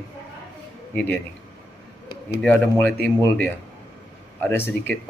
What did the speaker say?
Ini dia nih. Ini dia ada mulai timbul dia. Ada sedikit.